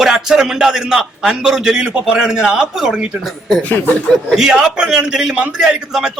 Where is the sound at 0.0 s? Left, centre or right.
Centre.